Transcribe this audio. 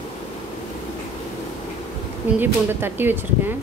இஞ்சி பூண்டு தட்டி வச்சுருக்கேன்.